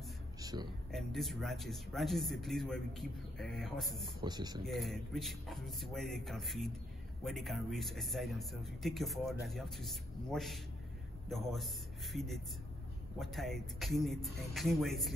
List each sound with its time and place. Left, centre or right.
0.4 s a sound: centre
0.9 s speech: centre
4.2 s speech: centre
4.6 s speech: centre